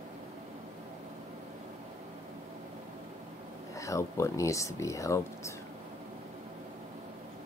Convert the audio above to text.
Help what needs to be helped.